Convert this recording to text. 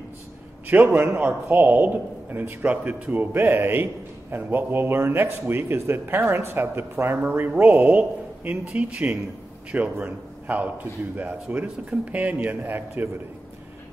Children are called and instructed to obey, and what we'll learn next week is that parents have the primary role in teaching children how to do that. So it is a companion activity.